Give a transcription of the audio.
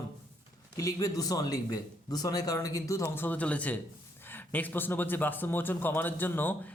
কি লিখবে? দূষণ লিখবে। দূষণের কারণে কিন্তু ধ্বংস হতে চলেছে। নেক্সট প্রশ্ন বলছে বাষ্পমোচন কমানোর জন্য।